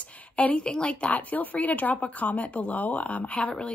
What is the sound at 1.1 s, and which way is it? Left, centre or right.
Speech, left.